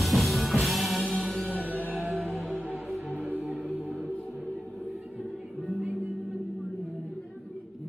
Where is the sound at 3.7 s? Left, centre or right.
Right.